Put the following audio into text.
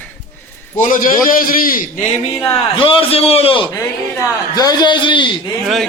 બોલો જય જય શ્રી. નેમિનાથ. જોર સે બોલો. નેમિનાથ. જય જય શ્રી.